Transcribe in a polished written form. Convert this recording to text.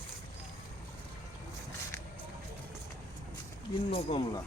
কিন্ন কমলা।